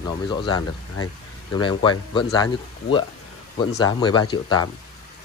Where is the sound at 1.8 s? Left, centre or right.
Centre.